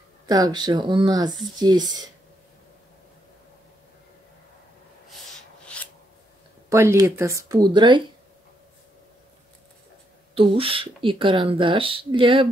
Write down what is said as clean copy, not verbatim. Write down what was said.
Также у нас здесь палета с пудрой, тушь и карандаш для